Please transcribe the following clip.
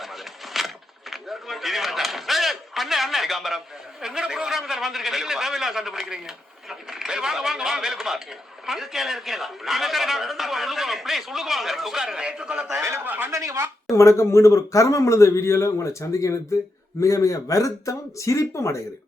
இது வேண்டாம். அண்ணே அண்ணே, திகாம்பரம். எங்கட ப்ரோக்ராம் தான் வந்திருக்கேன். நீங்களே தேவையில்லாத சண்டை பிடிக்கிறீங்க. ஏய், வாங்க வாங்க வாங்க. வேலுக்குமார். இல்ல சார், நான் உள்ளுக்கு வாங்க ப்ளீஸ், உள்ளுக்கு வாங்க. உட்காருங்க வேலுக்குமார். அண்ணா, நீங்க வாங்க. வணக்கம். மீண்டும் ஒரு கர்மம் விழுந்த வீடியோவில் உங்களை சந்திக்க நினைத்து மிக மிக வருத்தமும் சிரிப்பும் அடைகிறேன்.